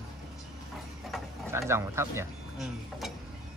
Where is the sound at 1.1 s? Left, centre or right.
Centre.